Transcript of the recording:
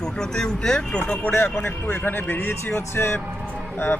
টোটোতে উঠে টোটো করে এখন একটু এখানে বেরিয়েছি হচ্ছে।